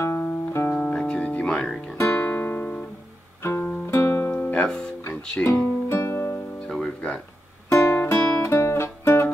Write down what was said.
Back to the D minor again. F and G. So we've got.